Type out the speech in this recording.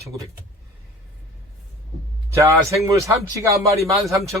1900. 자, 생물 삼치가 한 마리 13,000.